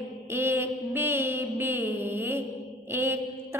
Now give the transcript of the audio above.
1 2 2 1.